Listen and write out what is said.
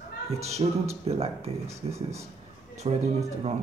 It shouldn't be like this. This is trading it the wrong.